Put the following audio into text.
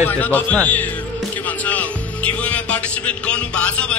बक्समा। के भन्छ, गिभअवेमा पार्टिसिपेट गर्नु भएको छ।